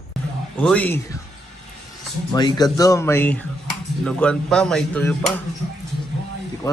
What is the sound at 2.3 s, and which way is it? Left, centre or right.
A man's voice, centre.